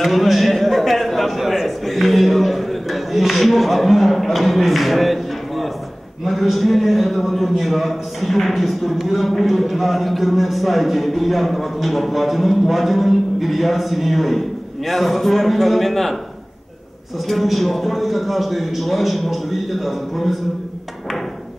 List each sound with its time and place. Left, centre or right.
0.0 s a sound: centre
1.4 s speech: centre
17.3 s speech: centre